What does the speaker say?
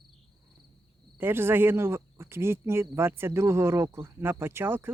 Теж загинув у квітні 22-го року на початку.